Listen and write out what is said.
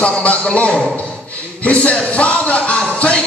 Talking about the Lord. He said, Father, I thank